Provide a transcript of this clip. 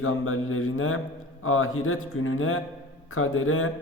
Peygamberlerine, ahiret gününe, kadere.